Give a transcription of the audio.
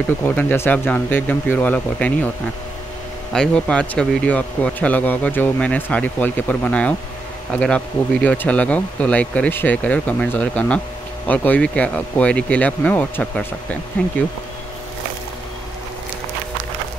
To cotton जैसे आप जानते हैं एकदम प्योर वाला कॉटन ही होता है। I hope आज का वीडियो आपको अच्छा लगा होगा जो मैंने साड़ी फॉल के ऊपर बनाया हो। अगर आपको वीडियो अच्छा लगा हो तो लाइक करें, शेयर करें और कमेंट ज़रूर करना। और कोई भी क्वेरी के लिए आप हमें व्हाट्सएप कर सकते हैं। Thank you.